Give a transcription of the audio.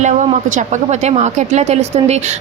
వెళ్ళావో మాకు చెప్పకపోతే మాకు ఎట్లా తెలుస్తుంది?